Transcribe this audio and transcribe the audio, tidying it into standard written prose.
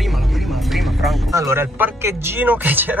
Prima, Franco. Allora, il parcheggino che c'era.